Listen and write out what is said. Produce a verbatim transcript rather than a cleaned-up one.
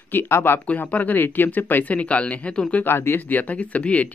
कि अब आपको यहाँ पर अगर A T M से पैसे निकालने हैं तो उनको एक आदेश दिया था कि सभी ए टी एम।